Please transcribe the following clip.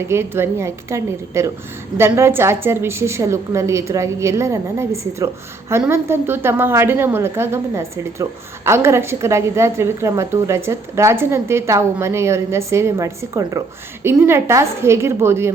ಧ್ವನಿಯಾಗಿ ಕಣ್ಣೀರಿಟ್ಟರು. ಧನರಾಜ್ ಆಚಾರ್ ವಿಶೇಷ ಲುಕ್ನಲ್ಲಿ ಎದುರಾಗಿ ಎಲ್ಲರನ್ನ ನಗಿಸಿದ್ರು. ಹನುಮಂತಂತೂ ತಮ್ಮ ಹಾಡಿನ ಮೂಲಕ ಗಮನ ಸೆಳೆದ್ರು. ಅಂಗರಕ್ಷಕರಾಗಿದ್ದ ತ್ರಿವಿಕ್ರಮ್ ಮತ್ತು ರಜತ್ ರಾಜನಂತೆ ತಾವು ಮನೆಯವರಿಂದ ಸೇವೆ ಮಾಡಿಸಿಕೊಂಡ್ರು. ಇಂದಿನ ಟಾಸ್ಕ್ ಹೇಗಿರಬಹುದು?